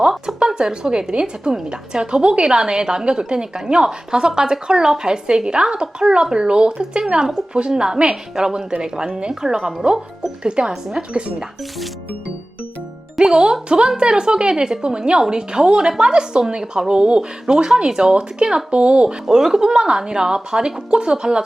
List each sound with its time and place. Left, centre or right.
0.3 s a woman's voice: right
7.7 s a woman's voice: right
10.4 s a woman's voice: right
13.1 s a woman's voice: right
17.4 s speech: right
18.7 s a woman's voice: right
19.3 s speech: centre